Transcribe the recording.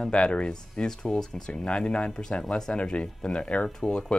Batteries, these tools consume 99% less energy than their air tool equivalent.